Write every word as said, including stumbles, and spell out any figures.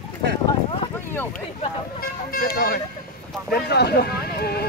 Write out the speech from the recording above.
Chết rồi. Đến giờ rồi.